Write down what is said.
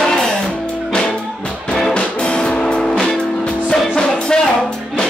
Sometimes I felt.